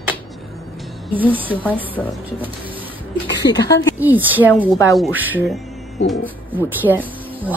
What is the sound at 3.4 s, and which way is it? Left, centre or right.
Speech, centre.